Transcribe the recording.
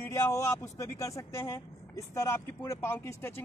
सीढ़ियाँ हो आप उस पर भी कर सकते हैं। इस तरह आपकी पूरे पाँव की स्ट्रेचिंग।